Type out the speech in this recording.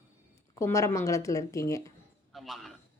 குமரமங்கலத்தில் இருக்கீங்க. ஆமாம் மேடம்.